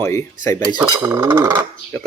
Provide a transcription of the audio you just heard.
อยใส่ใบชะพลูแล้วก็